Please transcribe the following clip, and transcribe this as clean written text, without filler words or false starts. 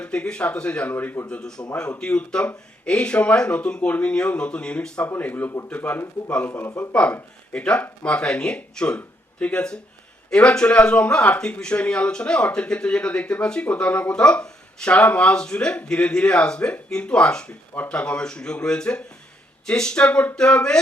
থেকে 27শে জানুয়ারি পর্যন্ত সময় অতি উত্তম। এই সময় নতুন কর্মী নিয়োগ, নতুন ইউনিট স্থাপন এগুলো করতে পারেন, খুব ভালো ফলাফল পাবেন, এটা মাথায় নিয়ে চলুন, ঠিক আছে। এবার চলে আসবো আমরা আর্থিক বিষয় নিয়ে আলোচনায়। অর্থের ক্ষেত্রে যেটা দেখতে পাচ্ছি, কোথাও না কোথাও সারা মাস জুড়ে ধীরে ধীরে আসবে, কিন্তু আসবে, অর্থাগমের সুযোগ রয়েছে। চেষ্টা করতে হবে।